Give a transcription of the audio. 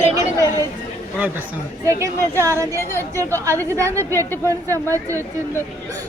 Second match 6ஆம் தேதி வச்சிருக்கோம். அதுக்கு தான் இந்த 8 பணம் சம்பாதிச்சு வச்சிருந்தோம்.